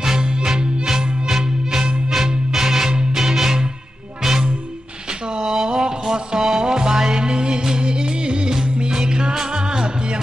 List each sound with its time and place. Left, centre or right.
0.0 s music: right
5.5 s music: centre